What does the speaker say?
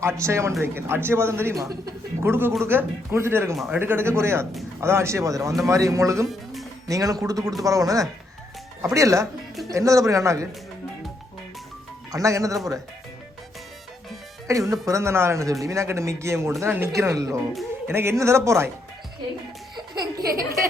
அட்சயம் என்று வைக்கல. அட்சய பாத்திரம் தெரியுமா? கொடுக்க கொடுக்க கொடுத்துட்டே இருக்குமா, எடுக்க எடுக்க குறையாது. அதான் அட்சய பாத்திரம். அந்த மாதிரி உங்களுக்கும் நீங்களும் கொடுத்து கொடுத்து பரவாயில்ல. அப்படி இல்லை, என்ன தர போறீங்க அண்ணாக்கு? அண்ணாக்கு என்ன தர போற? அடி இன்னும் பிறந்த நாள்னு சொல்லி மீனாக்கட்டு மிக்கியம் கொண்டு நான் நிற்கிறேன் இல்லோ, எனக்கு என்ன தர போறாய்?